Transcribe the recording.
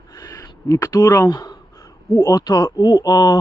którą